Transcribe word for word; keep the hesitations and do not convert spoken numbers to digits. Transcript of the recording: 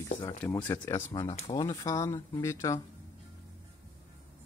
Wie gesagt, der muss jetzt erstmal nach vorne fahren, einen Meter.